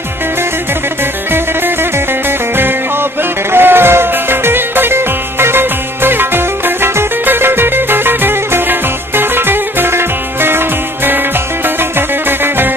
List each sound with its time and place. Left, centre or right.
2.5 s music: right
12.3 s music: right